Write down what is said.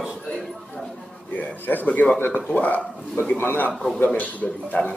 Ya, saya sebagai wakil ketua, bagaimana program yang sudah dicanangkan.